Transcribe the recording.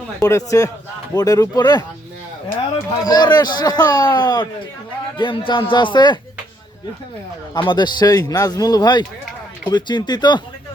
পড়েছে বোর্ডের উপরে। ওরে shot, game chance আছে। আমাদের সেই নাজমুল ভাই খুবই চিন্তিত।